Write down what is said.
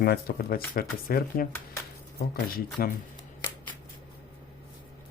17 по 24 серпня. Покажіть нам.